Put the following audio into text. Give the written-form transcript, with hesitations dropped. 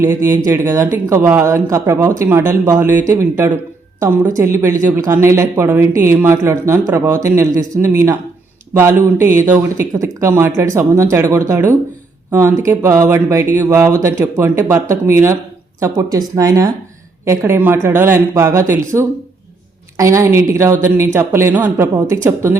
లేదు ఏం చేయడు కదా అంటే ఇంకా ప్రభావతి మాటలు బాలు అయితే వింటాడు. తమ్ముడు చెల్లి పెళ్లి చూపులకు అన్నయ్య లేకపోవడం ఏంటి, ఏం మాట్లాడుతున్నావు అని ప్రభావతిని నిలదీస్తుంది మీనా. బాలు ఉంటే ఏదో ఒకటి తిక్క తిక్కగా మాట్లాడి సంబంధం చెడగొడతాడు, అందుకే వాడిని బయటికి బావద్దని చెప్పు అంటే భర్తకు మీనా సపోర్ట్ చేస్తుంది. ఆయన ఎక్కడేం మాట్లాడాలో ఆయనకు బాగా తెలుసు, అయినా ఆయన ఇంటికి రావద్దని నేను చెప్పలేను అని ప్రభావతికి చెప్తుంది.